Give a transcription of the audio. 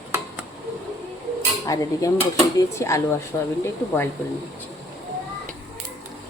আর এদিকে আমি বসিয়ে দিয়েছি আলু আর সোয়াবিনটা একটু বয়েল করে নিচ্ছি।